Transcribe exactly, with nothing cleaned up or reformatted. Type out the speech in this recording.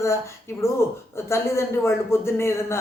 ఇప్పుడు తల్లిదండ్రి వాళ్ళు పొద్దున్నే ఏదన్నా.